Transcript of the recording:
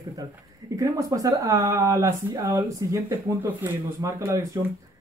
Y queremos pasar al siguiente punto que nos marca la lección.